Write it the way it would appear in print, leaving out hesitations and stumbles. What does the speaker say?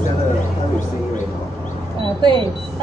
家的它有腥味哦。对。